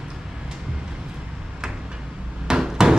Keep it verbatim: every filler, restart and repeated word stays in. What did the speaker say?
(no speech)